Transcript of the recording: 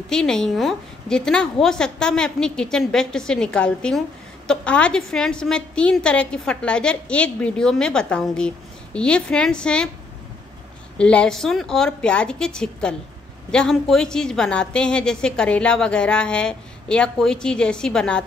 नहीं हूँ, जितना हो सकता मैं अपनी किचन बेस्ट से निकालती हूँ। तो आज फ्रेंड्स मैं 3 तरह की फर्टिलाइज़र एक वीडियो में बताऊंगी। ये फ्रेंड्स हैं लहसुन और प्याज के छिक्कल। जब हम कोई चीज़ बनाते हैं, जैसे करेला वगैरह है या कोई चीज़ ऐसी बनाते